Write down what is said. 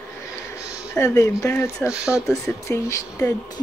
Edhe i bëra ca foto sepse ishte.